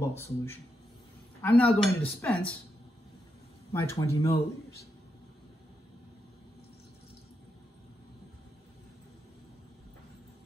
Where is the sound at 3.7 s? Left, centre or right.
Centre.